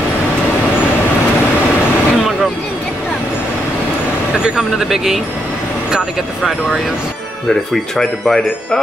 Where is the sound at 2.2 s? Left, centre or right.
Centre.